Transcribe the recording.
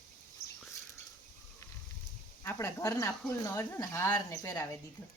આપણા ઘરના ફૂલનો હતો ને હાર ને પહેરાવી દીધો.